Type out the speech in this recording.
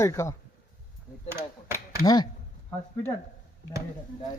आहे का? नाही. Hospital direct.